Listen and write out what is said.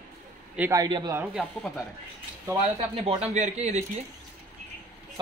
एक आइडिया बता रहा हूँ कि आपको पता रहे। तो अब आ जाते हैं अपने बॉटम वेयर के। ये देखिए।